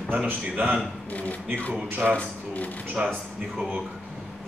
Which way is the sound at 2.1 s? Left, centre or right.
Left.